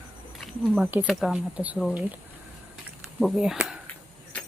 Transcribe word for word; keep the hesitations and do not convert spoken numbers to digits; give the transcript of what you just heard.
बाकीचं काम आता सुरू होईल, बघूया.